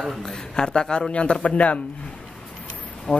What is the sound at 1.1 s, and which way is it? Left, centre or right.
Speech, left.